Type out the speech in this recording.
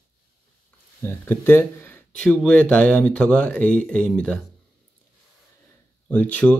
예, 그때 튜브의 diameter가 AA입니다. 얼추.